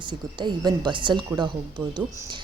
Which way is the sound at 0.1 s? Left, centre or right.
Centre.